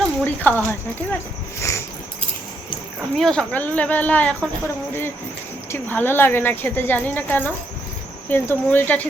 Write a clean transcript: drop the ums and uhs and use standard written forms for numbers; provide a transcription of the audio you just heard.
মুড়ি খাওয়া হয় না, ঠিক আছে? আমিও সকালবেলা এখন করে মুড়ি ঠিক ভালো লাগে না খেতে, জানি না কেন, কিন্তু মুড়িটা ঠিক।